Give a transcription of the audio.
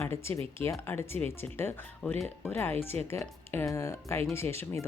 അടച്ച് വെക്കുക. അടച്ച് വെച്ചിട്ട് ഒരാഴ്ചയൊക്കെ കഴിഞ്ഞ ശേഷം.